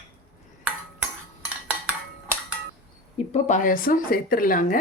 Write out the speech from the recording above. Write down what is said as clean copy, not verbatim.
இப்போ பாயாசம் சேர்த்துடலாங்க.